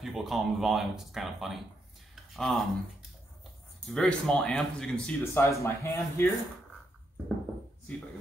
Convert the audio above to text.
People call them the volume, which is kind of funny. It's a very small amp, as you can see the size of my hand here. Let's see if I can